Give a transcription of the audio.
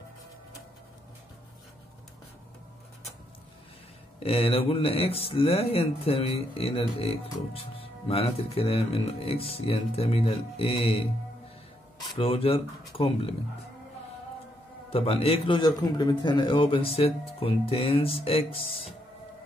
لو قلنا X لا ينتمي إلى ال A closure، معنات الكلام إنه X ينتمي لل A closure complement. طبعا A closure complement هنا open set contains X.